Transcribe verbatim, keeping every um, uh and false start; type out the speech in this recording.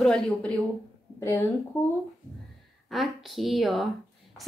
Ali o breu branco. Aqui, ó.